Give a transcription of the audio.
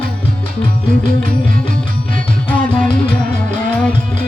পুকুরে আমায় রাখতে।